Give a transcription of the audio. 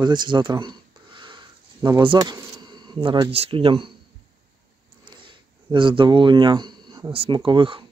Везеться завтра на базар, на радість людям, для задоволення смакових.